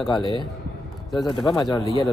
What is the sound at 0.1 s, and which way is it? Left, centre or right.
Speech, centre.